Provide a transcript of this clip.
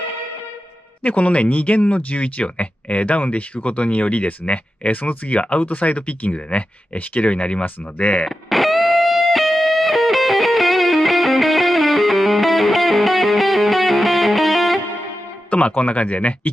で、このね、2弦の11をね、ダウンで弾くことによりですね、その次が outside picking でね、弾けるようになりますので、と、まあこんな感じでね、